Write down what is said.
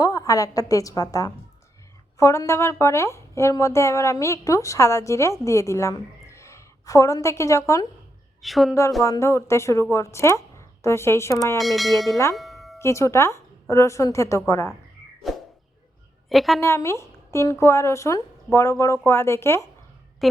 আর একটা তেজপাতা। ফোড়ন দেওয়ার পরে এর মধ্যে এবার আমি একটু সাদা জিরে দিয়ে দিলাম। ফোড়ন থেকে যখন সুন্দর গন্ধ উঠতে শুরু করছে, তো সেই সময় আমি দিয়ে দিলাম কিছুটা রসুন থেতো করা। এখানে আমি 3 কোয়া রসুন বড় বড় কোয়া দেখে।